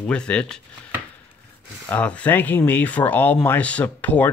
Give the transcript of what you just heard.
With it, thanking me for all my support.